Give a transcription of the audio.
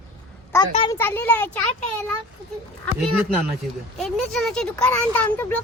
तर आता आम्ही चाललेलो आहे चाय प्यायला. येतनीच नानाची इथे. एडनेचनाचे दुकान आहे आणि आमचं ब्लॉग.